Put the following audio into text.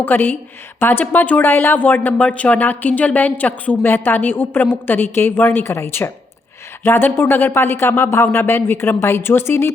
કરી ભાજપમાં જોડાયેલા વોર્ડ નંબર 6ના કિંજલબેન ચક્ષુ મહેતાની ઉપપ્રમુખ તરીકે વરણી કરાઈ છે. રાધનપુર નગરપાલિકામાં ભાવનાબેન વિક્રમભાઈ જોશીની.